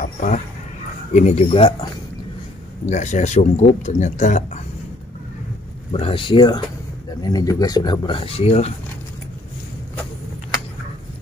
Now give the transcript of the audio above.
Apa ini juga nggak saya sungkup, ternyata berhasil, dan ini juga sudah berhasil.